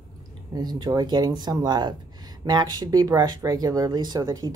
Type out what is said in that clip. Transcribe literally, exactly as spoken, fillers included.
Enjoy getting some love. Max should be brushed regularly so that he